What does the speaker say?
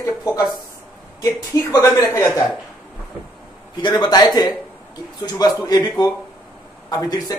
के फोकस के ठीक बगल में रखा जाता है। फिगर में बताए थे कि सूक्ष्म वस्तु AB को अभिदृश्य।